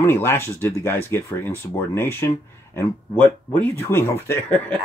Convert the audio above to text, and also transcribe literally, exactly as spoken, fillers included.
How many lashes did the guys get for insubordination? And what, what are you doing over there?